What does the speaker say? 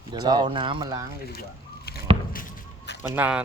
เดี๋ยวเราเอาน้ำมาล้างเลยดีกว่า มันนาน